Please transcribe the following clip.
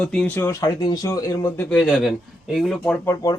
300, 350 এর মধ্যে পেয়ে যাবেন। এইগুলো পরপর।